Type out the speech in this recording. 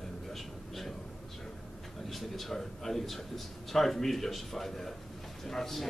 Investment, so. I just think it's hard, I think it's hard for me to justify that. Not